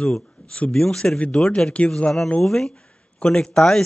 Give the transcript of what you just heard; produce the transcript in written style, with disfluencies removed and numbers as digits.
Subir um servidor de arquivos lá na nuvem, conectar.